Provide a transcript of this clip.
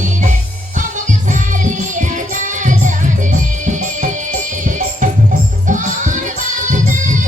রে, আমাকে ছাড়িয়া না যান রে। তোর।